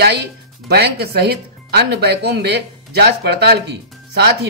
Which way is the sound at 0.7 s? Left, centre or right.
Right.